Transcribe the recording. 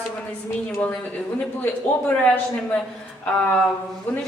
Вони змінювали, вони були обережними, вони.